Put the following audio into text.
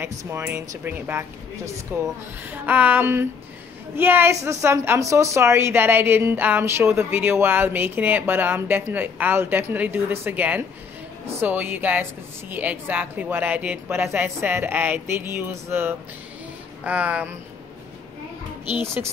Next morning to bring it back to school. Yeah, it's just some, I'm so sorry that I didn't show the video while making it, but I'll definitely do this again so you guys can see exactly what I did. But as I said, I did use the E6.